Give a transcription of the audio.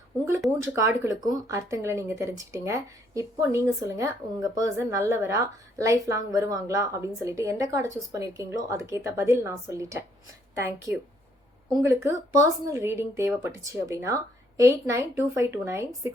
உங்களுக்கு மூன்று கார்டுகளுக்கும் அர்த்தங்களை நீங்கள் தெரிஞ்சுக்கிட்டீங்க. இப்போ நீங்கள் சொல்லுங்கள், உங்கள் பர்சன் நல்லவரா, லைஃப் லாங் வருவாங்களா அப்படின்னு சொல்லிட்டு. எந்த கார்டை சூஸ் பண்ணியிருக்கீங்களோ அதுக்கேற்ற பதில் நான் சொல்லிட்டேன். Thank you. உங்களுக்கு பர்சனல் ரீடிங் தேவைப்பட்டுச்சு அப்படின்னா 892529 6.